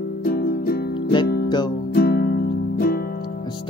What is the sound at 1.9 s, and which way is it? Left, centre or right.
Music, left.